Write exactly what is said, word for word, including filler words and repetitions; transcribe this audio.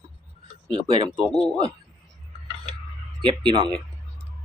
เนื้อเปื่อยน้ำตกโอ้ย เก็บพี่น้องเลย